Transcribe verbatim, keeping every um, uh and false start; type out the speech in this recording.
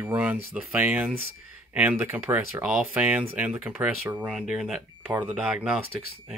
Runs the fans and the compressor. All fans and the compressor run during that part of the diagnostics.